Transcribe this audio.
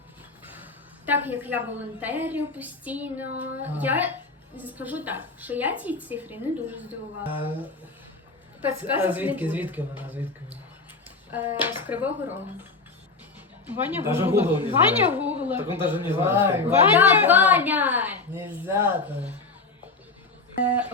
Так як я волонтерю постійно, я скажу так, що я цій цифрі не дуже здивувала. А звідки, Подсказок не буде. звідки вона, звідки вона? З Кривого Рогу. Даже Ваня Гугла. Google не Ваня Гугла. Так он даже не знает, Ваня. сколько. Ваня. Так, Ваня! Нельзя так.